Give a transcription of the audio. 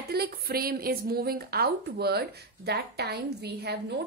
Metallic frame is moving outward, that time we have no